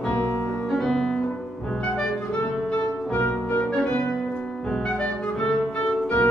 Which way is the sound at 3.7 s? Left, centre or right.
Centre.